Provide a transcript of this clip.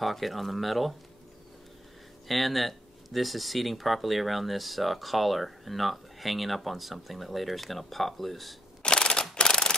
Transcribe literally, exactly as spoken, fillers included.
Pocket on the metal, and that this is seating properly around this uh, collar and not hanging up on something that later is gonna pop loose.